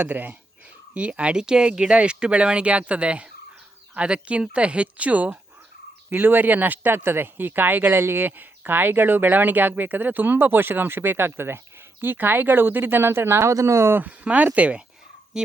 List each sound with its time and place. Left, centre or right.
0.0 s speech: right
6.1 s speech: right
14.0 s speech: right
15.3 s speech: centre